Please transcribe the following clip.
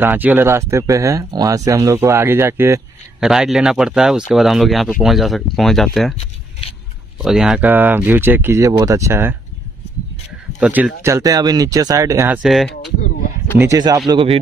रांची वाले रास्ते पे है, वहाँ से हम लोग को आगे जाके राइट लेना पड़ता है, उसके बाद हम लोग यहाँ पे पहुँच जाते हैं। और यहाँ का व्यू चेक कीजिए, बहुत अच्छा है। तो चलते हैं अभी नीचे साइड, यहाँ से नीचे से आप लोगों को व्यू।